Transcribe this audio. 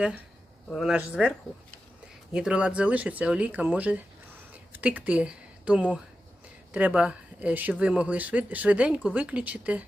Вона ж зверху, гідролат залишиться, олійка може втекти. Тому треба, щоб ви могли швиденько виключити.